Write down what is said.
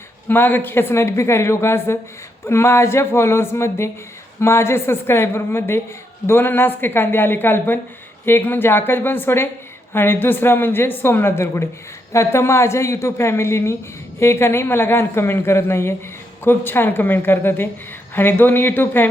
मागं खेचणारी भिकारी लोकं असतात. पण माझ्या फॉलोअर्समध्ये, माझ्या सबस्क्रायबरमध्ये दोन नासके कांदे आले काल पण. एक म्हणजे आकाश बनसोडे आणि दुसरा म्हणजे सोमनाथ दरगुडे. आता माझ्या यूट्यूब फॅमिलीनी एकाने मला घाण कमेंट करत नाही आहे, खूप छान कमेंट करतात ते. आणि दोन यूट्यूब.